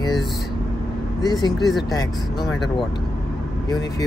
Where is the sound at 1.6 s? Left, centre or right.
Centre.